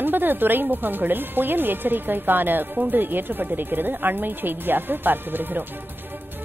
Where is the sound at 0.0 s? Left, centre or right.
Right.